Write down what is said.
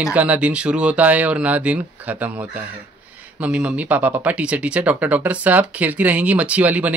इनका ना दिन शुरू होता है और ना दिन खत्म होता है। Mummy mummy, papa papa, teacher teacher, doctor doctor, सब खेलती रहेंगी, मच्छी वाली बने।